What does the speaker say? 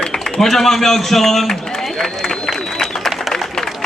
Kocaman bir alkış alalım.